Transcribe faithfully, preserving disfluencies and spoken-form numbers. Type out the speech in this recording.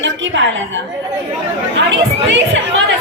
नक्की पाहायला जा. आणि स्त्री सन्मान.